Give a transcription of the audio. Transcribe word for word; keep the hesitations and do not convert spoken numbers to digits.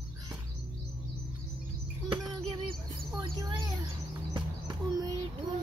तुम दोनों की अभी बस फोर्टी हुए हैं और मेरे।